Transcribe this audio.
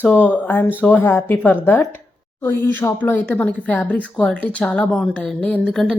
So I'm so happy for that. So ఈ షాప్లో అయితే మనకి ఫ్యాబ్రిక్స్ క్వాలిటీ చాలా బాగుంటాయండి. ఎందుకంటే